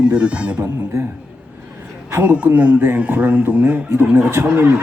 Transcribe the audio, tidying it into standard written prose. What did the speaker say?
군데를 다녀봤는데 한 곡 끝났는데 앵콜하는 동네, 이 동네가 처음입니다.